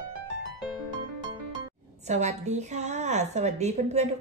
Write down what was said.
สวัสดีค่ะ สวัสดีเพื่อนๆทุก